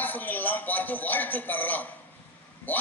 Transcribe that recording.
எல்லாம் பார்த்து வாழ்த்து பெறான்.